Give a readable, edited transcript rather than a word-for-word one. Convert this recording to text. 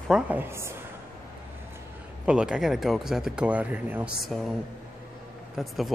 Surprise. But look, I gotta go because I have to go out here now. So that's the vlog.